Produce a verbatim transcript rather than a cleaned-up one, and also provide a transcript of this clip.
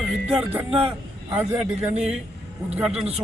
विद्यार्थ्यांना आज या ठिकाणी उद्घाटन.